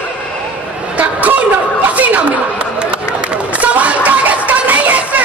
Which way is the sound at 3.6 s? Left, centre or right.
Right.